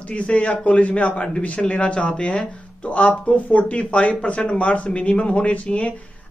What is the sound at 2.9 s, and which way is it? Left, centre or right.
Speech, left.